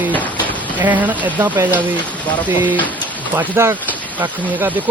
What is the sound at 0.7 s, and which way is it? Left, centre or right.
Speech, right.